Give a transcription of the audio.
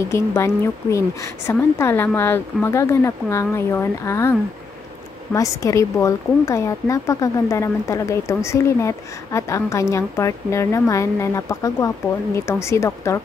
Magiging banyo queen. Samantala, magaganap nga ngayon ang Masquerade Ball kung kaya't napakaganda naman talaga itong si Lynette at ang kanyang partner naman na napakagwapo nitong si Dr.